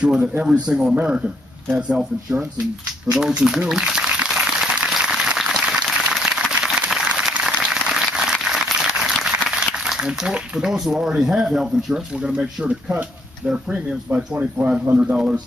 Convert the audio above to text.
Sure that every single American has health insurance, and for those who do, and for those who already have health insurance, we're going to make sure to cut their premiums by $2,500.